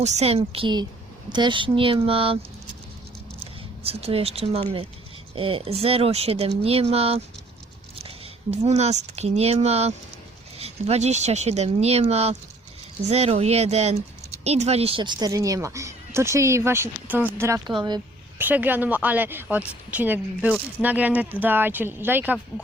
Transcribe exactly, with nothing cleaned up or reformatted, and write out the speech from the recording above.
Ósemki też nie ma. Co tu jeszcze mamy? Y, zero siedem nie ma. Dwunastki nie ma. dwadzieścia siedem nie ma. zero jeden i dwadzieścia cztery nie ma. To czyli właśnie tą zdrapkę mamy przegraną, ale odcinek był nagrany, to dajcie lajka w